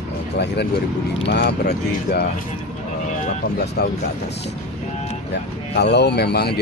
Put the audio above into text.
Kelahiran 2005 berarti sudah 18 tahun ke atas. Ya, kalau memang dia.